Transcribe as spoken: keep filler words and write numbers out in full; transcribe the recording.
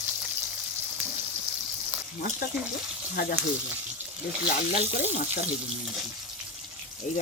মাছটা কিন্তু ভাজা হয়ে গেছে, বেশ লাল লাল করে মাছটা ভেজে নিয়েছি। এইবার।